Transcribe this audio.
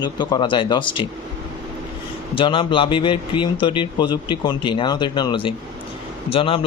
সংযুক্ত করা যায়? 10টি। জনাব লাবিবের ক্রিম তৈরির প্রযুক্তি কোনটি? ন্যানোটেকনোলজি। জনাব।